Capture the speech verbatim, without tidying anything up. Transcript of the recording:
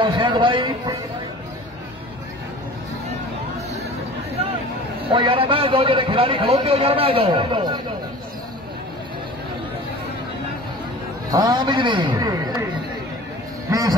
शाहिद भाई। ओ यार बह जाओ, जेह्ड़े खिलाड़ी खलोते हो यार बह जाओ। हाँ बिजली।